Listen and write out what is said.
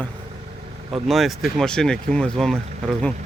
Одна із тих машин, які ми з вами разом.